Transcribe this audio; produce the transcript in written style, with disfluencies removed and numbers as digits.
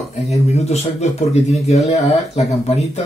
En el minuto exacto es porque tienen que darle a la campanita.